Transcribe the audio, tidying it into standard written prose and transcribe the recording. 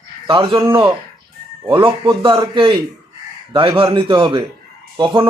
তার জন্য অলোক পোদ্দারকেই দায়ভার নিতে হবে। কখনো।